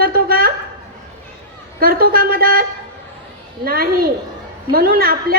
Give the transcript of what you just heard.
करतो का? करतो का मदत? नाही. म्हणून आपल्या.